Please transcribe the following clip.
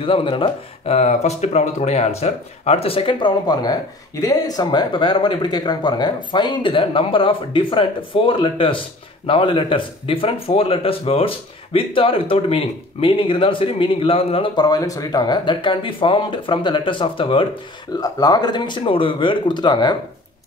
இதுதான் வந்து என்னன்னா ஃபர்ஸ்ட் ப்ராப்ளத்துடைய ஆன்சர். அடுத்த செகண்ட் ப்ராப்ளம் பாருங்க. இதே சம்ம இப்போ வேற மாதிரி எப்படி கேட்குறாங்க பாருங்க. Find the number of different four letters, நாலு letters, different four letters words with or without meaning. Meaning இருந்தாலும் சரி, மீனிங் இல்லாதனாலும் பரவாயில்லைன்னு சொல்லிட்டாங்க. That can be formed from the letters of the word. லாகரிதமிக்ஸ்னு ஒரு வேர்டு கொடுத்துட்டாங்க.